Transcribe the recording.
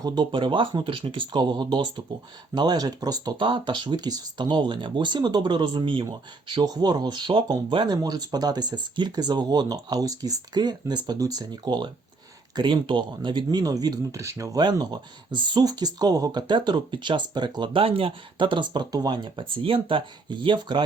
До переваг внутрішньокісткового доступу належать простота та швидкість встановлення, бо усі ми добре розуміємо, що у хворого з шоком вени можуть спадатися скільки завгодно, а ось кістки не спадуться ніколи. Крім того, на відміну від внутрішньовенного, зсув кісткового катетеру під час перекладання та транспортування пацієнта є вкрай